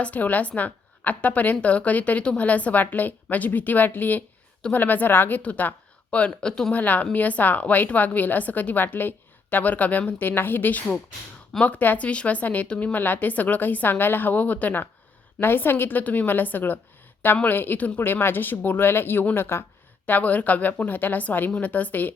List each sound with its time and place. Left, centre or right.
0.0 s a woman's voice: left
20.1 s a woman's voice: left